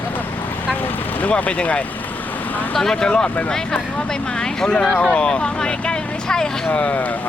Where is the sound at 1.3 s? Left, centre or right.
Left.